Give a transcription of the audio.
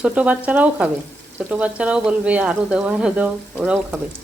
ছোটো বাচ্চারাও খাবে, ছোটো বাচ্চারাও বলবে আরও দাও আরও দাও, ওরাও খাবে।